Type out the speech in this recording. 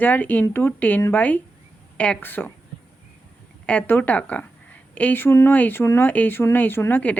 1000 into 10 by 100 এত টাকা। এই শূন্য, এই শূন্য, এই শূন্য, এই শূন্য কেটে।